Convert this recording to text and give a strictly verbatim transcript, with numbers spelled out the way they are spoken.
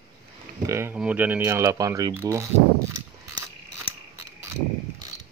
Oke, kemudian ini yang delapan ribu.